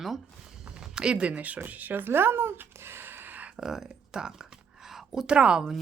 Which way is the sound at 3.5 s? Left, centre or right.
Centre.